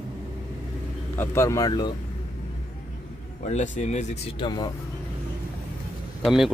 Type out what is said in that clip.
Upper ಮಾಡಲು, ಒಳ್ಳೆ music system, ಕಮ್ಮಿ.